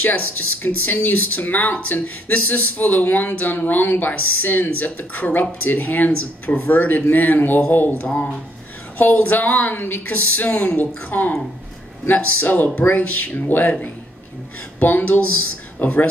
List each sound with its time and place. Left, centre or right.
0.0 s speech: left